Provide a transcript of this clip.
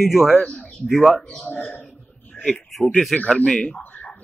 जो है दीवार एक छोटे से घर में।